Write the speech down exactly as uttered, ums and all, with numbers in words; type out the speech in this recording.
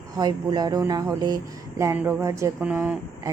হয় বোলেরো, না হলে ল্যান্ড রোভার, যে কোনো।